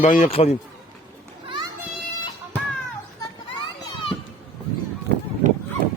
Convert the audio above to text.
Ben yakalayayım.